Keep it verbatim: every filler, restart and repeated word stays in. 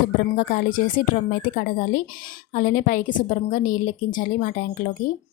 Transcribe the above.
శుభ్రంగా ఖాళీ చేసి డ్రమ్ అయితే కడగాలి. అలానే పైకి శుభ్రంగా నీళ్ళు ఎక్కించాలి మా ట్యాంక్లోకి.